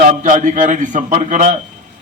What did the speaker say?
आमच्या अधिकाऱ्यांशी संपर्क करा.